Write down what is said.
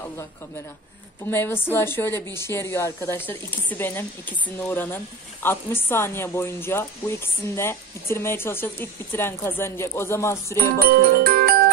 Allah kamera. Bu meyve sular şöyle bir işe yarıyor arkadaşlar. İkisi benim, ikisi Nuran'ın. 60 saniye boyunca bu ikisini de bitirmeye çalışacağız. İlk bitiren kazanacak. O zaman süreye bakıyorum.